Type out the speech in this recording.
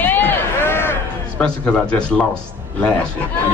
Especially because I just lost last year.